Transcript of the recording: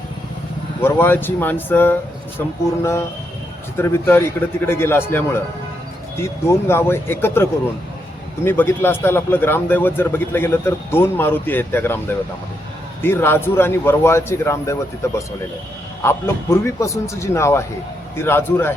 वरवाळची माणसं संपूर्ण चित्रबितर इकडं तिकडे गेलं असल्यामुळं ती दोन गावं एकत्र करून तुम्ही बघितलं असताल, आपलं ग्रामदैवत जर बघितलं गेलं तर दोन मारुती आहेत त्या ग्रामदैवतामध्ये. ती राजूर आणि वरवाळचे ग्रामदैवत तिथं बसवलेले आहे. आपलं पूर्वीपासूनचं जी नाव आहे ती राजूर आहे.